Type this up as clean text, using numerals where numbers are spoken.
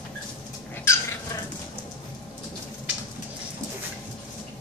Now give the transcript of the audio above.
(no speech)